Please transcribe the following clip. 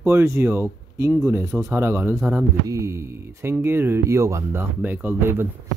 갯벌 지역 인근에서 살아가는 사람들이 생계를 이어간다. Make a living.